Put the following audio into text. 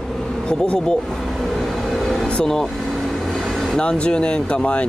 ほぼほぼその何十年か前。